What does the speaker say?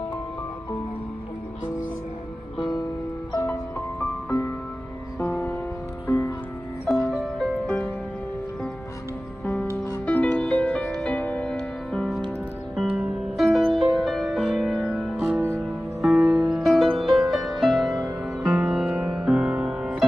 (no speech)